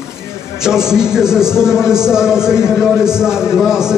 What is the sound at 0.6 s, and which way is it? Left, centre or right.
A man's voice, centre.